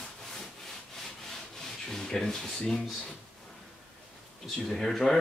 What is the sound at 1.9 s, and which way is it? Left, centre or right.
Speech, centre.